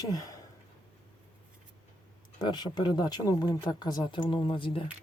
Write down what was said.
Перша передача, ну, будемо так казати, воно у нас йде.